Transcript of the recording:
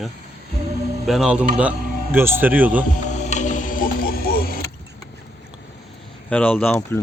Ben aldığımda gösteriyordu. Herhalde ampulün.